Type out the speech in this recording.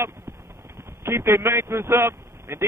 Keep their maintenance up, and